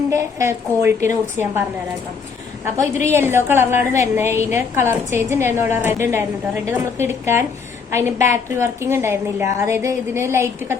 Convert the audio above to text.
ഇതിന്റെ ക്വാളിറ്റിനെ കുറിച്ച് ഞാൻ പറഞ്ഞുതരാം കേട്ടോ. അപ്പോൾ ഇതൊരു യെല്ലോ കളറിലാണ് വരുന്നത്. ഇതിന്റെ കളർ ചേഞ്ച് ഉണ്ടായിരുന്നു, അവിടെ റെഡ് ഉണ്ടായിരുന്നു കേട്ടോ. റെഡ് നമുക്ക് എടുക്കാൻ അതിന് ബാറ്ററി വർക്കിംഗ് ഉണ്ടായിരുന്നില്ല. അതായത് ഇതിന് ലൈറ്റ്.